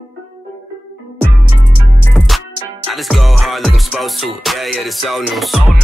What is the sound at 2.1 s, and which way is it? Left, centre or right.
Music, centre.